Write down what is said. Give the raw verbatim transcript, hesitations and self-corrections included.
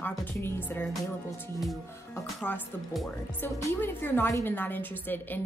Opportunities that are available to you across the board. So even if you're not even that interested in